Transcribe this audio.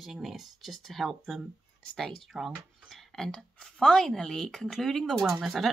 Using this just to help them stay strong. And finally, concluding the wellness, I don't